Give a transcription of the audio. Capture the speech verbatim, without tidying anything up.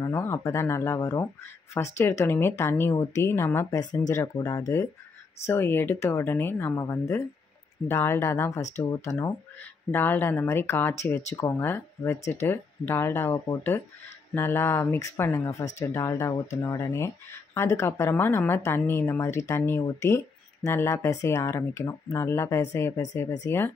அப்போ தான் நல்லா வரும். ஃபஸ்ட்டு எடுத்தோடனே தண்ணி ஊற்றி நம்ம பிசைஞ்சிடக்கூடாது. ஸோ எடுத்த உடனே நம்ம வந்து டால்டா தான் ஃபஸ்ட்டு ஊற்றணும். டால்டா அந்த மாதிரி காய்ச்சி வச்சுக்கோங்க. வச்சுட்டு டால்டாவை போட்டு நல்லா மிக்ஸ் பண்ணுங்கள். ஃபஸ்ட்டு டால்டா ஊற்றின உடனே அதுக்கப்புறமா நம்ம தண்ணி இந்த மாதிரி தண்ணி ஊற்றி நல்லா பிசைய ஆரம்பிக்கணும். நல்லா பிசைய பிசைய பிசைய.